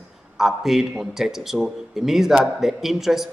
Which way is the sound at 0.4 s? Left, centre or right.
Centre.